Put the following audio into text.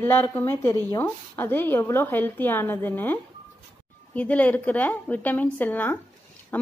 எல்லாருக்குமே தெரியும் அது எவ்வளோ ஹெல்த்தியானதுன்னு. இதில் இருக்கிற விட்டமின்ஸ் எல்லாம்.